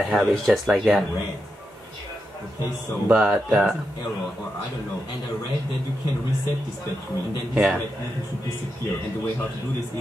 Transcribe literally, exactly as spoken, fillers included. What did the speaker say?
I have is just like that. Red. Okay, so But uh, an error or I don't know. And I read that you can reset this battery and then this yeah. red button should disappear. And the way how to do this